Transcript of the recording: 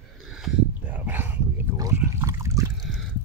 Dobra, tu je wyłożę.